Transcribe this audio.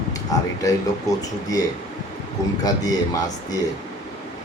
আর এটা হইলো কচু দিয়ে, কুমকা দিয়ে, মাছ দিয়ে।